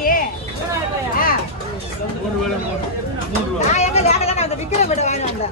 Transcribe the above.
நான் எங்க லேட்டா தானே வந்து விக்கிற விட வாங்கி வந்தேன்.